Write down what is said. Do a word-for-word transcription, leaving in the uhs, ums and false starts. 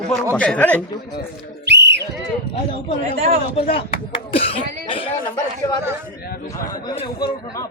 পাশে থাকুন।